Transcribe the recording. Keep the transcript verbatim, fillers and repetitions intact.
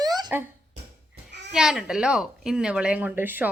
ഞാനുണ്ടല്ലോ ഇന്ന് ഇവളെയും കൊണ്ട്.